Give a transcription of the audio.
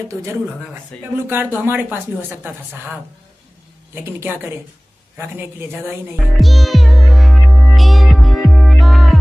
तो जरूर होगा भाई। डब्ल्यू कार तो हमारे पास भी हो सकता था साहब, लेकिन क्या करें, रखने के लिए जगह ही नहीं है।